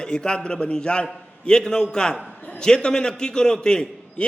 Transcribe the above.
એકાગ્ર બની જાય. એક નવકાર જે તમે નક્કી કરો તે.